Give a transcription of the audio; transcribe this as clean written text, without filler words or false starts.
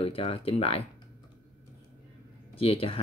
Cho 97 chia cho 2.